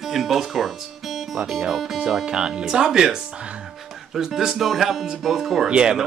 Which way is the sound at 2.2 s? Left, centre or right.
Centre.